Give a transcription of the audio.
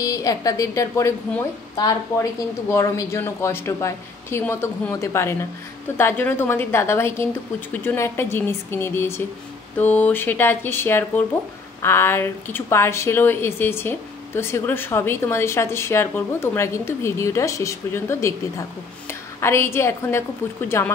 একটা দেড়টার পরে ঘুমোয়, তারপরে কিন্তু গরমের জন্য কষ্ট পায়, ঠিক মতো ঘুমোতে পারে না। তো তার জন্য তোমাদের দাদাভাই কিন্তু পুচকুর জন্য একটা জিনিস কিনে দিয়েছে, তো সেটা আজকে শেয়ার করব। আর কিছু পার্সেলও এসেছে, তো সেগুলো সবই তোমাদের সাথে শেয়ার করব, তোমরা কিন্তু ভিডিওটা শেষ পর্যন্ত দেখতে থাকো। আর এই যে এখন দেখো পুচকুর জামা।